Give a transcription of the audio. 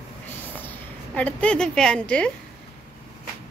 அடுத்து இது பேண்ட்டு.